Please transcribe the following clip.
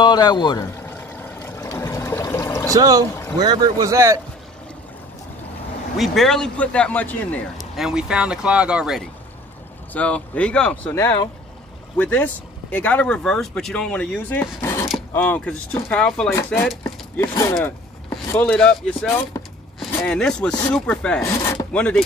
All that water. So wherever it was at, we barely put that much in there and we found the clog already. So there you go. So now with this, it got a reverse, but you don't want to use it because it's too powerful. Like I said, you're just gonna pull it up yourself. And this was super fast. One of the